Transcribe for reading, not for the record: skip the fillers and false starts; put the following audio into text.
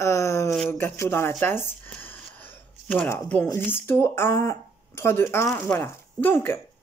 Gâteau dans la tasse. Voilà, bon, Listo 1, 3, 2, 1, voilà. Donc,